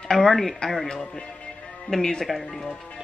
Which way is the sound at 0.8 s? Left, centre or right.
Centre.